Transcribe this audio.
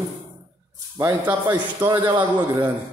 Vai entrar para a história de Alagoa Grande.